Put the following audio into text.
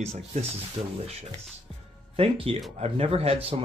He's like, this is delicious. Thank you. I've never had so much.